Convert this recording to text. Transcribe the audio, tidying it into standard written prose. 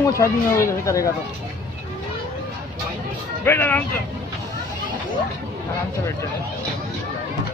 शादी में वो करेगा तो। बैठ आराम से, आराम से बैठ जा।